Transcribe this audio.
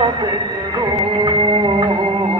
بتروح.